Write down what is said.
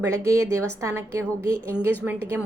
ಬೆಳಗ್ಗೆಯೇ ದೇವಸ್ಥಾನಕ್ಕೆ ಹೋಗಿ ಎಂಗೇಜ್ಮೆಂಟ್ಗೆ.